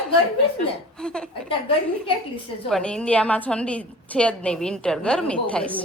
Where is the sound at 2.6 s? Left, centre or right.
Centre.